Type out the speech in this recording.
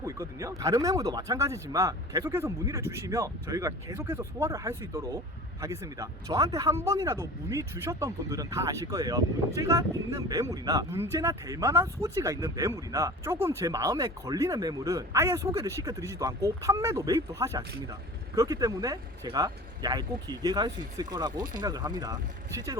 있거든요. 다른 매물도 마찬가지지만 계속해서 문의를 주시면 저희가 계속해서 소화를 할 수 있도록 하겠습니다. 저한테 한 번이라도 문의 주셨던 분들은 다 아실 거예요. 문제가 있는 매물이나 문제나 될 만한 소지가 있는 매물이나 조금 제 마음에 걸리는 매물은 아예 소개를 시켜드리지도 않고 판매도 매입도 하지 않습니다. 그렇기 때문에 제가 얇고 길게 갈 수 있을 거라고 생각을 합니다. 실제로.